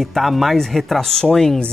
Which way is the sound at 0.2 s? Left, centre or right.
Centre.